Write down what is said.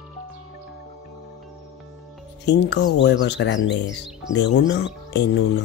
5 huevos grandes, de uno en uno.